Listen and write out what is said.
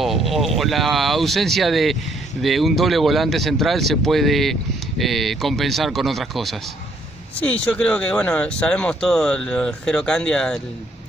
O la ausencia de un doble volante central se puede compensar con otras cosas? Sí, yo creo que, bueno, sabemos todo, el Jero Candia, el